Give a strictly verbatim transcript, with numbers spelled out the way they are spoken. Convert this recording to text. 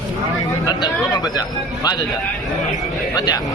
સત્તર, ઓગણપચાસ, પાંચ હજાર પચાસ.